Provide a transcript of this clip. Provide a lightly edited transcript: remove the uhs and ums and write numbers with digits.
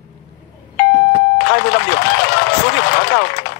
25 điểm. Số điểm khá cao.